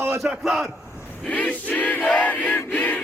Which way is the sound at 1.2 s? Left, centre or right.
Left.